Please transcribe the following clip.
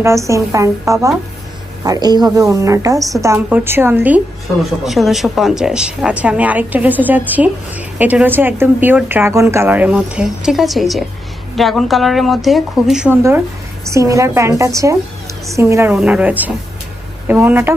Same pant পাবা, আর এই হবে ওড়নাটা। সো দাম পড়ছে অনলি 1650। আচ্ছা, আমি আরেকটা ড্রেসে যাচ্ছি। এটা রয়েছে একদম পিওর ড্রাগন কালারের মধ্যে, ঠিক আছে? এই যে ড্রাগন কালারের মধ্যে খুবই সুন্দর, সিমিলার প্যান্ট আছে, সিমিলার ওড়না রয়েছে এবং ওড়নাটা।